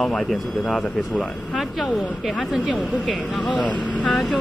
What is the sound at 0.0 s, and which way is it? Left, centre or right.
Speech, centre.